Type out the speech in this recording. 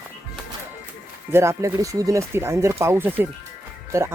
जर आपल्याकडे शूज नसतील आणि जर पाऊस असेल तर.